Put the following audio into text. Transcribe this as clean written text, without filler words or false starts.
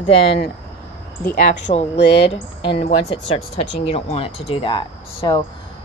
Than the actual lid, and once it starts touching, you don't want it to do that. So